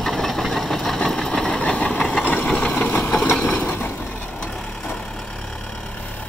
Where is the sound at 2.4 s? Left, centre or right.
Centre.